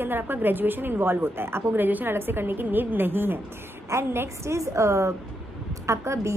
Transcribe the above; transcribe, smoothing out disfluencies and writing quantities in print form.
अंदर आपका graduation involve होता है, आपको ग्रेजुएशन अलग से करने की नीड नहीं है। And next is आपका।